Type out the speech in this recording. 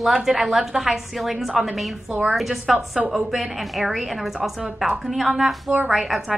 Loved it. I loved the high ceilings on the main floor. It just felt so open and airy, and there was also a balcony on that floor right outside.